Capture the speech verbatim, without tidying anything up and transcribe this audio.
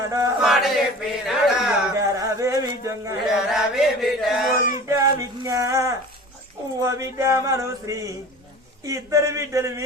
మాట చెప్పినాడా? బిడ్డ రావే బిడ్డంగా. బిడ్డ రావే బిడ్డ. ఓ బిడ్డ విజ్ఞ, ఓ బిడ్డ మనుశ్రీ, ఇద్దరు బిడ్డలు.